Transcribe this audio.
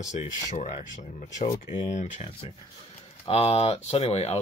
Say short, actually. Machoke and Chansey. So anyway, I